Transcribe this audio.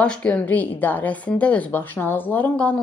Baş Gömrük İdarəsində özbaşınalıqların.